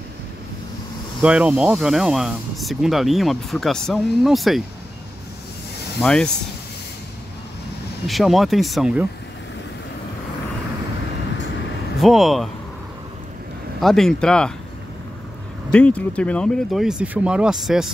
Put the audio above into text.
Do aeromóvel, né? Uma segunda linha, uma bifurcação, não sei. Mas me chamou a atenção, viu? Vou adentrar dentro do terminal número 2 e filmar o acesso.